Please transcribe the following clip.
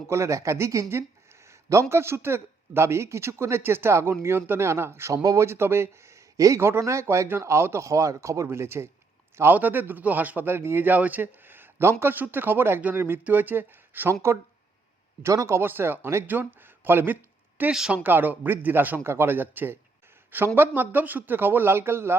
দমকলের একাধিক ইঞ্জিন। দমকল সূত্রের দাবি, কিছুক্ষণের চেষ্টা আগুন নিয়ন্ত্রণে আনা সম্ভব হয়েছে। তবে এই ঘটনায় কয়েকজন আহত হওয়ার খবর মিলেছে। আহতদের দ্রুত হাসপাতালে নিয়ে যাওয়া হয়েছে। দমকল সূত্রে খবর, একজনের মৃত্যু হয়েছে, সংকটজনক অবস্থায় অনেকজন, ফলে মৃত্যুর সংখ্যা আরও বৃদ্ধির আশঙ্কা করা যাচ্ছে। সংবাদ মাধ্যম সূত্রে খবর, লালকেল্লা।